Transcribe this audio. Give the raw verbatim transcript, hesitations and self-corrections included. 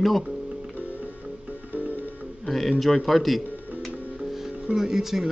No. I enjoy party. Kula eating.